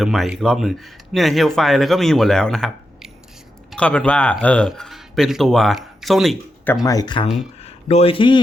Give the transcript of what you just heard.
มใหม่อีกรอบหนึ่งเนี่ย Hellfire อะไรก็มีหมดแล้วนะครับ ก็เป็นว่า เป็นตัวโซนิกกลับมาอีกครั้ง โดยที่